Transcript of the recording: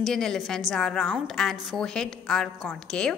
Indian elephants are round and forehead are concave.